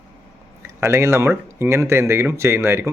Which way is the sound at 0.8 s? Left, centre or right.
Right.